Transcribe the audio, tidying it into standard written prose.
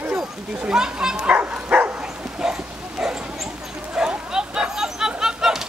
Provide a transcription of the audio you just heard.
Jo, det er schön.